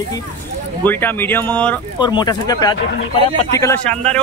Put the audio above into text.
गोल्टा medium और मोटा size का प्याज देखने को मिल पा रहा है। पत्ती कलर शानदार है।